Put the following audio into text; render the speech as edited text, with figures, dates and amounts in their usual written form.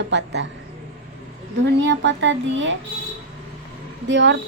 পাতা। ধনিয়া পাতা দিয়ে দেওয়ার।